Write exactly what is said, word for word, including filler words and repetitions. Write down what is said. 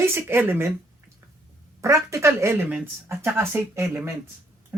Basic element, practical elements, at saka safe elements.